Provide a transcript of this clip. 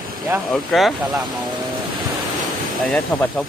Ya. Oke. Salah mau saya coba-coba.